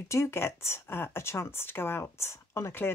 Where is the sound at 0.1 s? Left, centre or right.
Left.